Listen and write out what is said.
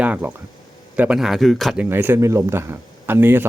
ยากหรอก แต่ปัญหาคือขัดยังไงเส้นไม่ล้มต่างหากอันนี้